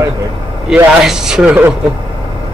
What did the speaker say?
Driving. Yeah, it's true.